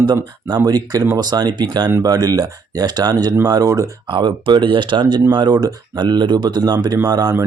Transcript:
നാം ഒരിക്കലും അവസാനിപ്പിക്കാൻ പാടില്ല. ജ്യേഷ്ഠാനുജന്മാരോട്, ആ ഉപ്പയുടെ ജ്യേഷ്ഠാനുജന്മാരോട് നല്ല രൂപത്തിൽ നാം പെരുമാറാൻ വേണ്ടി.